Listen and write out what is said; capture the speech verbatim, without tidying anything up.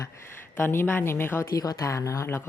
ตอนนี้บ้านยังไม่เข้าที่เข้าทางเนาะเราก็